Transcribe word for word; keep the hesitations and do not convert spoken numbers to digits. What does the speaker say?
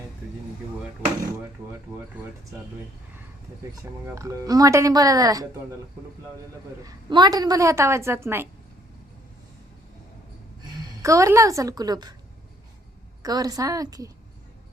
तुझी निकी what what what what what what चालू आहे. त्यापेक्षा मग आपलं मोठ्याने बोला जरा. आपल्या तोंडाला कुलूप लावलेलं बरं. मोठ्याने बोला, ह्यात आवाज जात नाही. कवर लाव, चल कुलूप कवर सांग की.